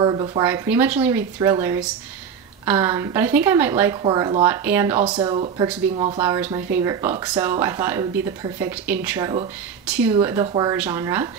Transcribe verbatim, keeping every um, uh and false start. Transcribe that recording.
Before. I pretty much only read thrillers, um, but I think I might like horror a lot, and also Perks of Being a Wallflower is my favorite book, so I thought it would be the perfect intro to the horror genre.